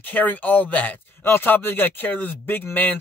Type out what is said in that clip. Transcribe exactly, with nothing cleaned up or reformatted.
Carrying all that. And on top of that, you gotta carry this big man.